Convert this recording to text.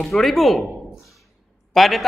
50,000. Pada